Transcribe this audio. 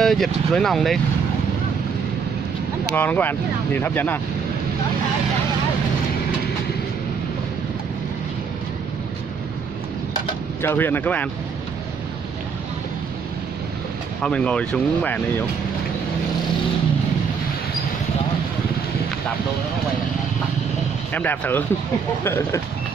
Vịt với lòng đi. Ngon không các bạn? Nhìn hấp dẫn à. Chợ huyện này các bạn. Thôi mình ngồi xuống bàn đi Dũng. Đạp luôn nó quay. Em đạp thử.